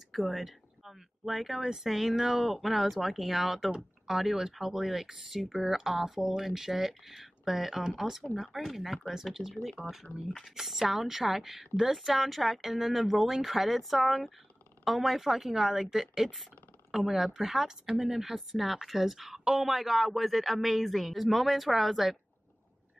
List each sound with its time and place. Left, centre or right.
0.1 s speech: centre
8.2 s speech: left
8.5 s speech: centre
15.0 s speech: centre